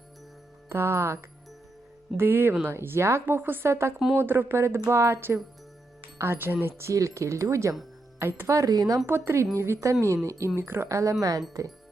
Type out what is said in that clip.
Так, дивно, як Бог усе так мудро передбачив. Адже не тільки людям, а й тваринам потрібні вітаміни і мікроелементи.